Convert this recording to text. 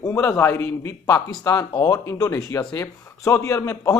उमरा ज़ायरीन भी पाकिस्तान और इंडोनेशिया से सऊदी अरब में पहुंच।